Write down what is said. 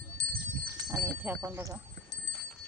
आणि इथे आपण बघा.